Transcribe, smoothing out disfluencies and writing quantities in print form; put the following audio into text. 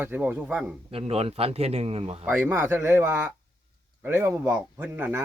สิบอกสู่ฟัง โดนๆ ฝันเทื่อหนึ่งแม่นบ่ครับ ไปมาซะเลยว่า ก็เลยว่ามาบอกเพิ่นน่ะนะ